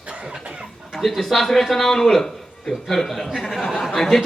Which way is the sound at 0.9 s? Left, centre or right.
Centre.